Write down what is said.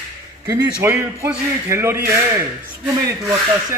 금일 저희 퍼즐 갤러리에 슈퍼맨이 들어왔다.